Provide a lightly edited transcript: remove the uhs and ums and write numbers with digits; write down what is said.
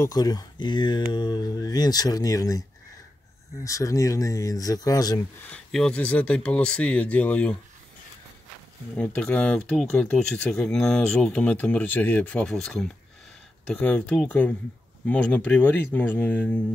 Токарю. И винт шарнирный. Шарнирный винт закажем. И вот из этой полосы я делаю. Вот такая втулка точится, как на желтом этом рычаге пфафовском. Такая втулка, можно приварить, можно.